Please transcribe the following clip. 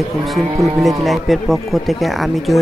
Simple village লাইফের পক্ষ থেকে আমি জয়।